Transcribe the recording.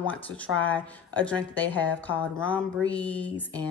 Want to try a drink that they have called Rum Breeze and